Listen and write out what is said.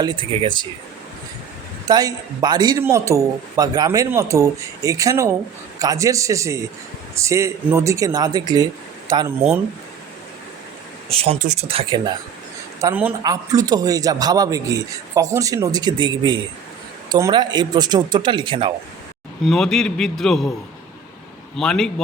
থেকে গেছে। তাই বাড়ির মতো বা গ্রামের মতো এখানেও কাজের শেষে সে নদীকে না দেখলে তার মন সন্তুষ্ট থাকে না, তার মন আপ্লুত হয়ে যায় ভাবাবেগে, কখন সে নদীকে দেখবে। তোমরা এই প্রশ্নের উত্তরটা লিখে নাও। নদীর বিদ্রোহ, মানিক।